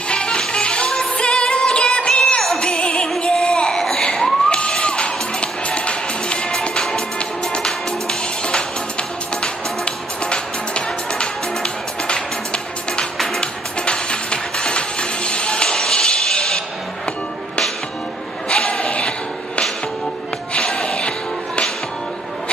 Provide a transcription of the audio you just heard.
아슬하게 빙빙 yeah.